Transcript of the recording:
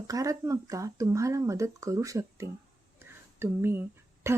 सकारात्मकता तुम्हाला मदत करू शकते. तुम्ही.